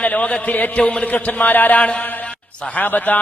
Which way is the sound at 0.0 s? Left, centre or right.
Left.